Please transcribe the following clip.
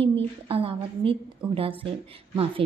मीत अहलावत मीत हुडा से माफ़ी।